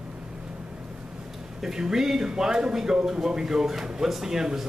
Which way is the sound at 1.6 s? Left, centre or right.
Centre.